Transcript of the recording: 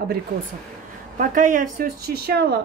Абрикосов. Пока я все счищала,